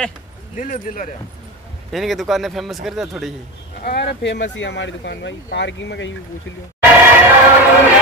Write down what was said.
ले लो, ले लो रे। इनकी दुकान ने फेमस कर दिया थोड़ी ही। अरे फेमस ही हमारी दुकान भाई, पार्किंग में कहीं भी पूछ लियो।